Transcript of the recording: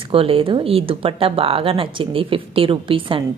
తీసుకోలేదు. ఈ దుపట్టా బాగా నచ్చింది, 50 రూపీస్ అంటే.